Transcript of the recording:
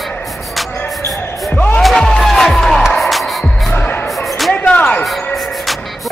Nie daj!